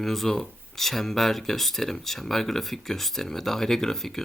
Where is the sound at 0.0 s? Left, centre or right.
Centre.